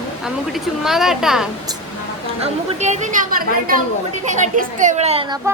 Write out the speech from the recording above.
അമ്മുക്കുട്ടി ചുമ്മാതാട്ടാ. അമ്മുക്കുട്ടിയായിട്ട് ഞാൻ പറഞ്ഞിട്ടുണ്ട്, അമ്മുക്കുട്ടിനെ കാട്ടി ഇഷ്ടം ഇവളാണ്. അപ്പൊ.